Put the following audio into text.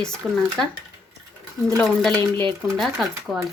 వేసుకున్నాక ఇందులో ఉండలు ఏం లేకుండా కలుపుకోవాలి.